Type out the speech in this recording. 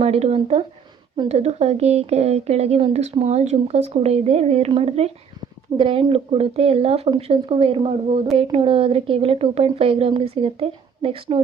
ಮಾಡಿರುವಂಥ ಅಂಥದ್ದು. ಹಾಗೆ ಕೆಳಗೆ ಒಂದು ಸ್ಮಾಲ್ ಜುಮ್ಕಾಸ್ ಕೂಡ ಇದೆ. ವೇರ್ ಮಾಡಿದ್ರೆ ಗ್ರ್ಯಾಂಡ್ ಲುಕ್ ಕೊಡುತ್ತೆ. ಎಲ್ಲ ಫಂಕ್ಷನ್ಸ್ಗೂ ವೇರ್ ಮಾಡ್ಬೋದು. ರೇಟ್ ನೋಡೋದಾದರೆ ಕೇವಲ 2.5 ಗ್ರಾಮ್ಗೆ ಸಿಗುತ್ತೆ. ನೆಕ್ಸ್ಟ್ ನೋಡಿ.